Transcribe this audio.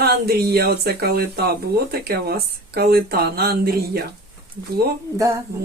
Андрія, оце калита. Було таке у вас? Калита на Андрія. Було? Да.